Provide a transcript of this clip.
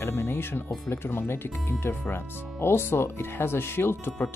elimination of electromagnetic interference. Also, it has a shield to protect